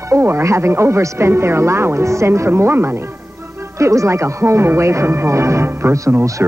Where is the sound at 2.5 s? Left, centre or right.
Right.